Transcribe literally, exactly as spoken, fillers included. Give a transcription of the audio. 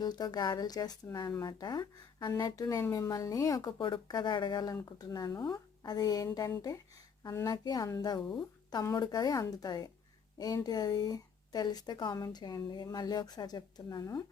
తో గారెలు చేస్తున్నాను అనమాట. అన్నట్టు నేను మిమ్మల్ని ఒక పొడుపు కథ అడగాలనుకుంటున్నాను. అది ఏంటంటే, అన్నకి అందవు, తమ్ముడికి అది అందుతాయి. ఏంటి అది? తెలిస్తే కామెంట్ చేయండి. మళ్ళీ ఒకసారి చెప్తున్నాను.